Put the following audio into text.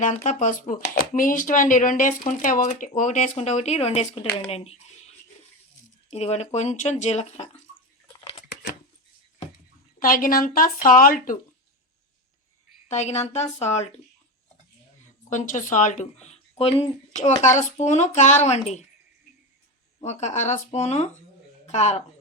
అంతా పసుపు మీ ఇష్టం అండి. రెండు వేసుకుంటే ఒకటి, ఒకటి వేసుకుంటే ఒకటి, రెండు వేసుకుంటే రెండు అండి. ఇదిగోండి కొంచెం జీలకర్ర, తగినంత సాల్ట్, తగినంత సాల్ట్, కొంచెం సాల్ట్, కొంచెం ఒక అర స్పూను కారం అండి, ఒక అర స్పూను కారం.